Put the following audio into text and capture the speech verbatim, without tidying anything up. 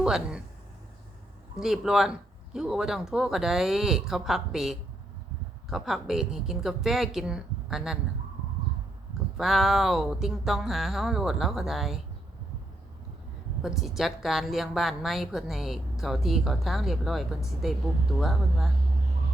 อั่น รีบร้อน you ก็บ่ต้องโทรก็ได้ เขาพักเบรก เขาพักเบรกให้กินกาแฟกินอันนั้นน่ะ ก็ฟ้าวติ๊งต้องหาเราโลดเลาก็ได้ เพิ่นสิจัดการเรื่องบ้านใหม่เพิ่นให้เข้าที่เข้าทางเรียบร้อยเพิ่นสิได้ book ตั๋วเพิ่นว่า